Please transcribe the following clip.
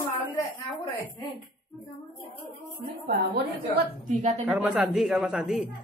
Lali rek, ngawur rek. Ini bawon iku wedi katene. Karo Mas Andi, karo Mas Andi.